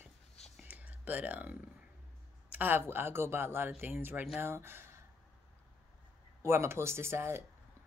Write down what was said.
But I go by a lot of things right now. Where I'm gonna post this at.